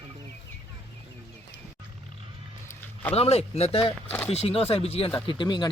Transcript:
അപ്പോൾ നമ്മള് ഇന്നത്തെ ഫിഷിംഗ് അവസാനിപ്പിച്ചിരിക്കണ്ട. കിട്ടിയ മീൻ.